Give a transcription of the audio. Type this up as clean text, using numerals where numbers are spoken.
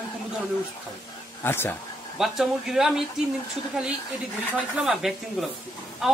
কোনো ধরনের ওষুধ খাওয়াই। আচ্ছা, বাচ্চা মুরগির আমি 3 দিন শুধু খালি এটি ধরে খাওয়াইছিলাম আর ভ্যাকসিন গুলো করছি।